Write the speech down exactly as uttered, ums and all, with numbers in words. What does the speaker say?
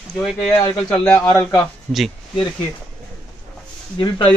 जो एक ये आजकल चल रहा है आर एल का, जी। ये देखिए, ये भी प्राइस।